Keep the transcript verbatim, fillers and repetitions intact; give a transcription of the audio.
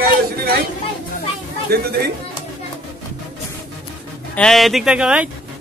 এই এদিক থেকে ভাই।